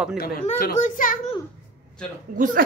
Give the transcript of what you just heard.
अब निकलो। मैं गुस्सा हूँ। चलो। गुस्सा।